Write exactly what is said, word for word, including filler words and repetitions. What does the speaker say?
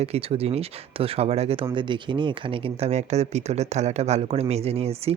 কিছু জিনিস। তো সবার আগে তোমাদের দেখিয়ে নিই, এখানে কিন্তু আমি একটা পিতলের থালাটা ভালো করে মেজে নিয়ে এসেছি।